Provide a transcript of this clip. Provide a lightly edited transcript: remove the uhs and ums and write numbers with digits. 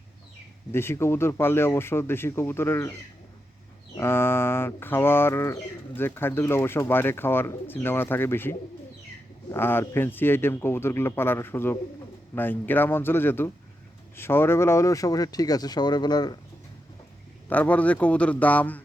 দেশি কবুতর পাললে অবশ্য দেশি কবুতরের খাওয়ার যে খাদ্যগুলো অবশ্য বাইরে খাওয়ার চিন্তাভাবনা থাকে বেশি। আর ফেন্সি আইটেম কবুতরগুলো পালার সুযোগ নাই গ্রাম অঞ্চলে, যেহেতু শহরে বেলা হলেও অবশ্য ঠিক আছে, শহরে বেলার তারপরে যে কবুতরের দাম।